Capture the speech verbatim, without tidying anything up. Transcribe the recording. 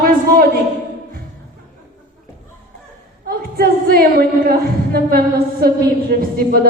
Ви злодій! Ох, ця зимонька, напевно, собі вже всі подарунки.